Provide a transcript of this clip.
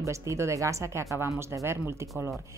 Vestido de gasa que acabamos de ver multicolor.